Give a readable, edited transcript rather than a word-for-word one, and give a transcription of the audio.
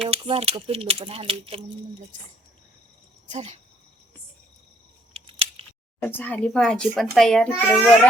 बारकं पिल्लू पण आलं इथं, म्हणून म्हणलं चला चला. झाली भाजी पण तयार. इकडे वरण.